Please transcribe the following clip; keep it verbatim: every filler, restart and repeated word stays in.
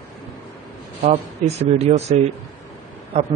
आप इस वीडियो से अपना।